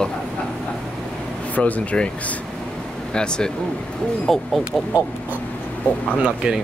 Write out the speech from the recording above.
Frozen drinks. That's it. Oh, oh, oh, oh. Oh, I'm not getting.